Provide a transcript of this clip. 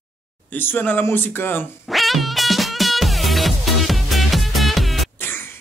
Y suena la música.